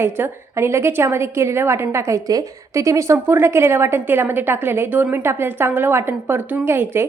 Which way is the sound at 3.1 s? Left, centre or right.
Right.